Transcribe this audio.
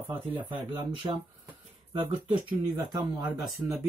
Mükafatı ilə fərqlənmişəm və 44 günlük Vətən müharibəsində bir